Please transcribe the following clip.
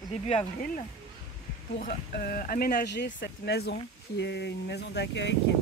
Début avril pour aménager cette maison qui est une maison d'accueil qui est